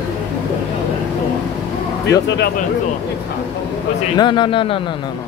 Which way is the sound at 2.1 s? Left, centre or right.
Left.